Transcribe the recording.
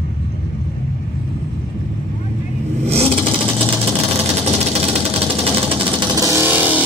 (no speech)